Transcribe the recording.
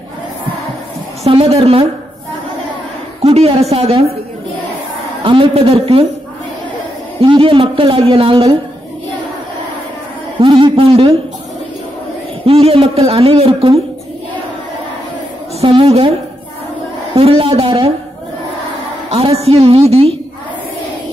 சமதர்ம குடியரசாக அமைப்பதற்கு இந்திய மக்களாகிய நாங்கள் உறுதி பூண்டு இந்திய மக்கள் அனைவருக்கும் சமூக, பொருளாதார, அரசியல் நீதி.